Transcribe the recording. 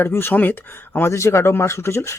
Interview সমেত আমাদের যে cut off marks উঠেছিল।